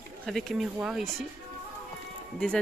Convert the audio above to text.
Avec un miroir ici. Des